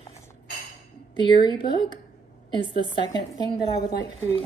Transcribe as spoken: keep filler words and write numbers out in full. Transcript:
Theory book is the second thing that I would like for